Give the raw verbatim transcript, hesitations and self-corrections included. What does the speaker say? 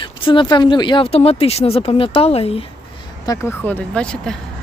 Це, напевно, я автоматично запам'ятала і так виходить, бачите?